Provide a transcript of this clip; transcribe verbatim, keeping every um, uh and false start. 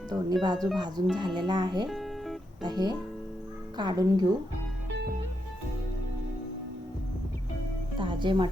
दोन्ही बाजू भाजून झालेला आहे. आता हे काढून घेऊ. ताजे.